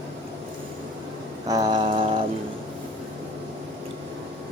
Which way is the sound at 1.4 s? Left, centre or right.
Centre.